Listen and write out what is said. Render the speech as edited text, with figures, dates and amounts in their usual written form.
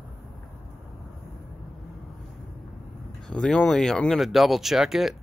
So I'm going to double check it.